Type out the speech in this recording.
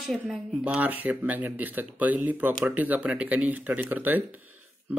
Shape magnet. Bar shape magnet दिसतात. पहिली properties आपण या ठिकाणी स्टडी करतोय.